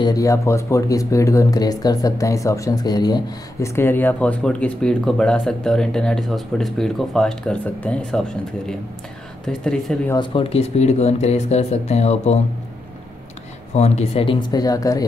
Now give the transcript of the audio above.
जरिए आप हॉटस्पॉट की स्पीड को इंक्रीज़ कर सकते हैं इस ऑप्शन के ज़रिए। इसके ज़रिए आप हॉटस्पॉट की स्पीड को बढ़ा सकते हैं और internet hotspot speed को फास्ट कर सकते हैं इस ऑप्शन के ज़रिए। तो इस तरीके से भी हॉटस्पॉट की स्पीड को इंक्रीज़ कर सकते हैं ओप्पो फ़ोन की सेटिंग्स पे जाकर।